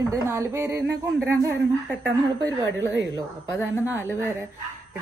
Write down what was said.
4 പേരിനെ കൊണ്ടുവരാൻ കാരണം പെട്ടെന്ന് നമ്മുടെ പരിപാടികൾ കഴിയുമല്ലോ. അപ്പൊ അത് തന്നെ 4 പേരെ.